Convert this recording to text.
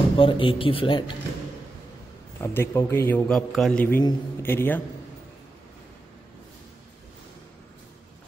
पर एक ही फ्लैट आप देख पाओगे। ये होगा आपका लिविंग एरिया।